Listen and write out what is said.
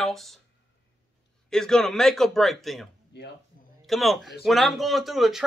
House is going to make or break them. Yeah. Come on. When I'm going through a